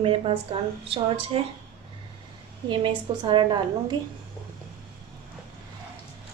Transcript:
मेरे पास कॉर्नस्टार्च है, ये मैं इसको सारा डाल लूँगी।